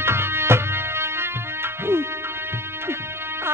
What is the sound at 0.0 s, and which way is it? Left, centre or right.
Music, right.